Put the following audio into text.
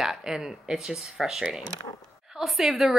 And it's just frustrating. I'll save the